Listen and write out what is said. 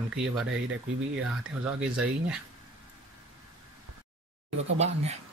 Kia vào đây để quý vị theo dõi cái giấy nhé. Và các bạn nhé.